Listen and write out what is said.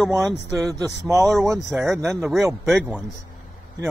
Ones, the smaller ones there, and then the real big ones. You know,